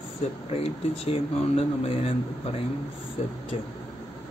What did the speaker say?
Separate ചെയ്യുന്നതുകൊണ്ട് നമ്മൾ ഇതിനെ പറയും സെപ്റ്റം.